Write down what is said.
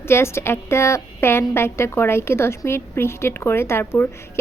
Just একটা pan বা একটা কড়াইকে 10 মিনিট প্রিহিটেড করে তারপর।